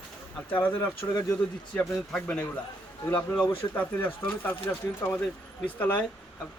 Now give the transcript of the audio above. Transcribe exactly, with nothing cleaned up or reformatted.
আর চার হাজার আটশো টাকা যেহেতু দিচ্ছি, আপনাদের থাকবে না এগুলা। এগুলো আপনারা অবশ্যই তাড়াতাড়ি আসতে হবে। তাড়াতাড়ি আসলে কিন্তু আমাদের নিচতলায়।